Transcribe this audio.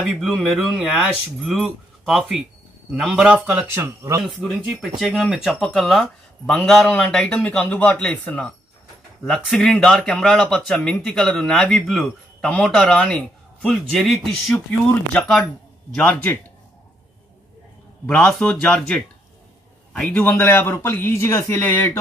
Navy blue, maroon, ash blue, coffee, number of collection. Runs గురించి ప్రత్యేకంగా మీరు చెప్పకల్లా, బంగారం లాంటి ఐటమ్ మీకు అందుబాటులో ఇస్తున్నా. Lux green, dark emerald పచ్చ, మెంతి colour, navy blue, tomato రాణి, full zari tissue, pure jacquard georgette, brasso georgette, 550 రూపాయలు ఈజీగా సేల్ అయ్యే ఐటమ్.